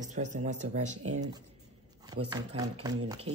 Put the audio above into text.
This person wants to rush in with some kind of communication.